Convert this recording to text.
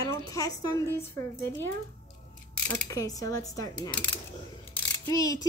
Test on these for a video. Okay, so let's start now. 3, 2.